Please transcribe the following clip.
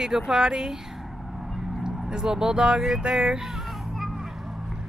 Go potty. His little bulldog right there.